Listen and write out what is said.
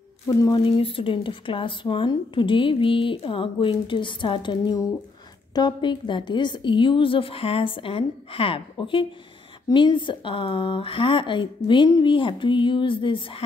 Good morning, student of class 1. Today we are going to start a new topic, that is use of has and have. Okay, means when we have to use this.